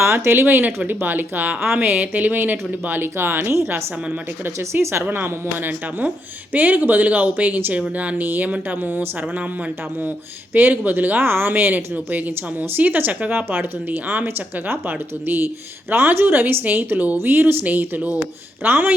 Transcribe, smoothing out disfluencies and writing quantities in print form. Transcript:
తెలివైనటువంటి బాలిక, ఆమె తెలివైనటువంటి బాలిక అని రాసామన్నమాట. ఇక్కడ వచ్చేసి సర్వనామము అని అంటాము. పేరుకు బదులుగా ఉపయోగించే దాన్ని ఏమంటాము? సర్వనామం అంటాము. పేరుకు బదులుగా ఆమె అనేటువంటి ఉపయోగించాము. సీత చక్కగా పాడుతుంది, ఆమె చక్కగా పాడుతుంది. రాజు రవి స్నేహితులు, వీరు స్నేహితులు. రామయ్య.